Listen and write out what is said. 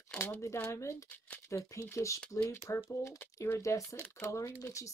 on the diamond, the pinkish blue purple iridescent coloring that you